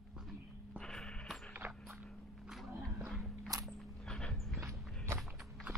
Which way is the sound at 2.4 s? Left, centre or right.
Centre.